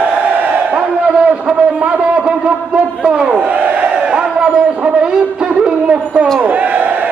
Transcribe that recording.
বাংলাদেশ হবে মাদক মুক্ত, বাংলাদেশ হবে ইভটিজিং মুক্ত।